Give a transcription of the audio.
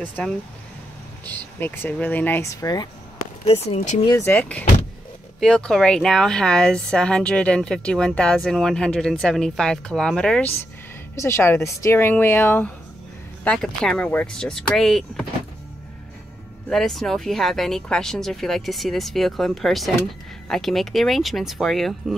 System, which makes it really nice for listening to music. Vehicle right now has 151,175 kilometers. Here's a shot of the steering wheel. Backup camera works just great. Let us know if you have any questions or if you'd like to see this vehicle in person. I can make the arrangements for you.